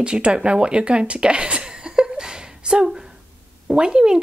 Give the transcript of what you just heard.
You don't know what you're going to get. So when you